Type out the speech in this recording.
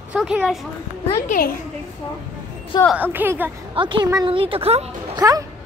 So okay guys, look it. So okay guys, okay Manolito, come, come.